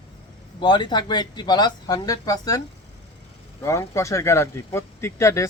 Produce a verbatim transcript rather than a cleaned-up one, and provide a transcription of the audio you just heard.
Body থাকবে eighty plus, hundred percent রং কষের guarantee. প্রত্যেকটা dress.